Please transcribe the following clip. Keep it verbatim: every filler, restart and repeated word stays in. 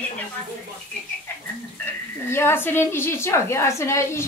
Yasin'in işi çok. Yasin'e iş.